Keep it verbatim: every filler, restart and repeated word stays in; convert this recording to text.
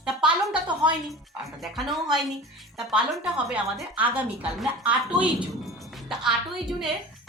তা পালনটা তো হয়নি, পালনটা দেখানোও হয়নি। তা পালনটা হবে আমাদের আগামীকাল, মানে আটই জুন। তা আটই জুনের।